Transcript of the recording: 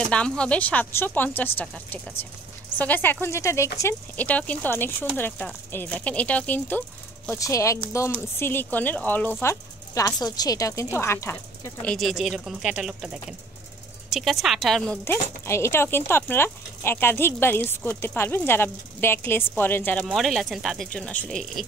দাম হবে 750 টাকা, ঠিক আছে। সো গাইস, এখন যেটা দেখছেন এটাও কিন্তু অনেক সুন্দর একটা, এই দেখেন এটাও কিন্তু হচ্ছে একদম সিলিকনের all over, plus হচ্ছে এটাও কিন্তু আঠা। এই যে এরকম ক্যাটালগটা দেখেন, ঠিক আছে, আঠার মধ্যে। এটাও কিন্তু আপনারা একাধিকবার ইউজ করতে পারবেন। যারা ব্যাকলেস পরেন, যারা মডেল আছেন তাদের জন্য আসলে এই